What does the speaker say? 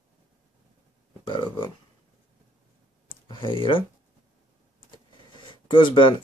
Belövöm a helyére. Közben.